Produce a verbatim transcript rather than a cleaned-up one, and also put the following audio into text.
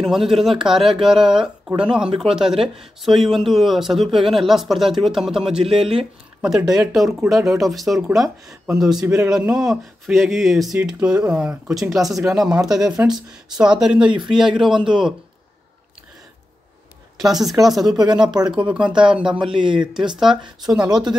ಇನ್ನು ಒಂದು ದಿನದ ಕಾರ್ಯಾಗಾರ ಕೂಡ ಹಮ್ಮಿಕೊಳ್ತಾ ಇದ್ದಾರೆ. ಸೊ ಈ ಒಂದು ಸದುಪಯೋಗನ ಎಲ್ಲ ಸ್ಪರ್ಧಾರ್ಥಿಗಳು ತಮ್ಮ ತಮ್ಮ ಜಿಲ್ಲೆಯಲ್ಲಿ ಮತ್ತು ಡಯಟ್ ಅವರು ಕೂಡ, ಡಯಟ್ ಆಫೀಸ್ನವರು ಕೂಡ ಒಂದು ಶಿಬಿರಗಳನ್ನು ಫ್ರೀಯಾಗಿ ಸೀಟ್ ಕ್ಲೋ ಕೋಚಿಂಗ್ ಕ್ಲಾಸಸ್ಗಳನ್ನು ಮಾಡ್ತಾ ಇದ್ದಾರೆ ಫ್ರೆಂಡ್ಸ್. ಸೊ ಆದ್ದರಿಂದ ಈ ಫ್ರೀ ಆಗಿರೋ ಒಂದು ಕ್ಲಾಸಸ್ಗಳ ಸದುಪಯೋಗನ ಪಡ್ಕೋಬೇಕು ಅಂತ ನಮ್ಮಲ್ಲಿ ತಿಳಿಸ್ತಾ, ಸೊ ನಲವತ್ತು.